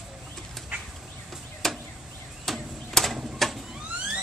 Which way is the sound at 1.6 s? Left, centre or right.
Centre.